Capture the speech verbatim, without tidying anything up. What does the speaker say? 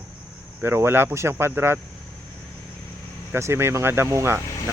Pero wala po siyang padrat kasi may mga damo nga.